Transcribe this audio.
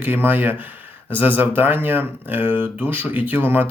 Який має за завдання душу і тіло мати.